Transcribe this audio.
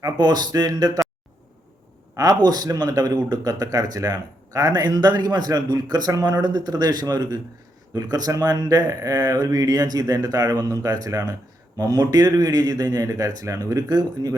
ആ പോസ്റ്റിലും വന്നിട്ട് അവർ ഒടുക്കത്തെ കരച്ചിലാണ്. കാരണം എന്താണെന്ന് എനിക്ക് മനസ്സിലാവും. ദുൽഖർ സൽമാനോട് എന്ത് ഇത്ര ദേഷ്യം അവർക്ക്? ദുൽഖർ സൽമാന്റെ ഒരു വീഡിയോ ഞാൻ ചെയ്തതിന്റെ താഴെ വന്നും കരച്ചിലാണ്. മമ്മൂട്ടിയുടെ ഒരു വീഡിയോ ചെയ്ത് കഴിഞ്ഞാൽ അതിന്റെ കരച്ചിലാണ്. ഇവർക്ക് ഇനി.